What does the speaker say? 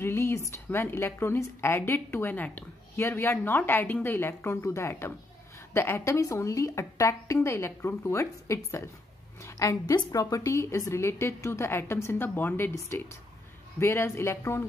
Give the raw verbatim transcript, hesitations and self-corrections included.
Released when electron is added to an atom. Here we are not adding the electron to the atom. The atom is only attracting the electron towards itself. And this property is related to the atoms in the bonded state. Whereas electron